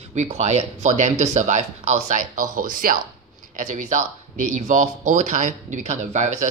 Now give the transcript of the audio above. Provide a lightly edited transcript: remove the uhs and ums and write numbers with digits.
required for them to survive outside a host cell. As a result, they evolve over time to become the viruses.